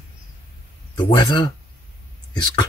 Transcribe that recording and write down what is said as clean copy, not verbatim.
The weather is